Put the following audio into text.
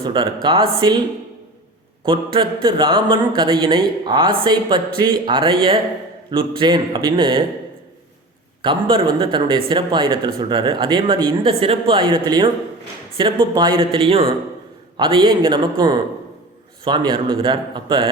சொல்றார், காசில் கொற்றத்து ராமன் கதையினை ஆசை பற்றி அறைய லுற்றேன் அப்படின்னு கம்பர் வந்து தன்னுடைய சிறப்பு ஆயிரத்தில் சொல்றாரு. அதே மாதிரி இந்த சிறப்பு ஆயிரத்திலையும் சிறப்பு பாயிரத்திலையும் அதையே இங்கே நமக்கும் சுவாமி அருளுகிறார். அப்போ